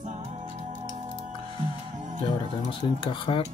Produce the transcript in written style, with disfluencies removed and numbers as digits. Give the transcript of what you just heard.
Y ahora tenemos que encajar.